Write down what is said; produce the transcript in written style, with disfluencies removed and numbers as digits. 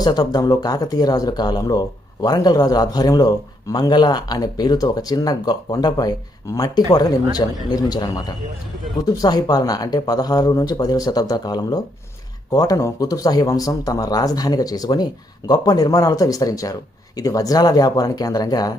శతాబ్దంలో కాకతీయ రాజుల కాలంలో వరంగల్ రాజుల ఆధ్వర్యంలో మంగళ అనే పేరుతో ఒక చిన్న కొండపై మట్టి కోటగా నిర్మించారనమాట. కుతుబ్ షాహీ పాలన అంటే 16 నుంచి 17వ శతాబ్ద కాలంలో కోటను కుతుబ్ షాహీ వంశం తమ రాజధానిగా చేసుకొని గొప్ప నిర్మాణాలతో విస్తరించారు. ఇది వజ్రాల వ్యాపారానికి కేంద్రంగా.